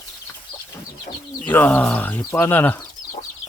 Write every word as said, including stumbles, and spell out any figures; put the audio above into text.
이야, 이 바나나.